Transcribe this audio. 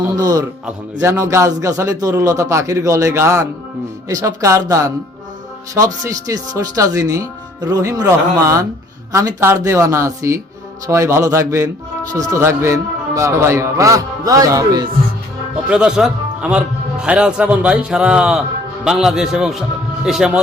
সুন্দর, আলহামদুলিল্লাহ। যেন গাছগাছালি তরুলতা পাখির গলে গান, এসব কার দান? সব সৃষ্টির স্রষ্টা যিনি রহিম রহমান, আমি তার দেওয়ানা আছি। সবাই ভালো থাকবেন, সুস্থ থাকবেন সবাই। বাহ, জয় গুরু। প্রিয় দর্শক, আমার ভাইরাল শ্রাবণ ভাই সারা বাংলাদেশ এবং এশিয়া।